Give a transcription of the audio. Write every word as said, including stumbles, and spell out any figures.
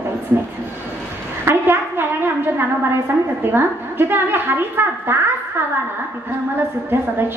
काहीच नाही. आणि त्याच न्यायाने आमच्या ज्ञानोबाराय सांगतात, तेव्हा जिथे आम्ही हरीचा दास व्हावा ना, तिथं आम्हाला सिद्ध सदाची.